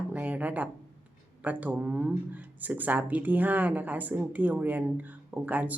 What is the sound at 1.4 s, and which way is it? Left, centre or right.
Speech, centre.